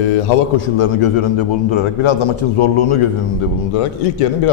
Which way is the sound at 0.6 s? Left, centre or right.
Left.